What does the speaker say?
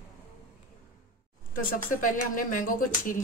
तो सबसे पहले हमने मैंगो को छील।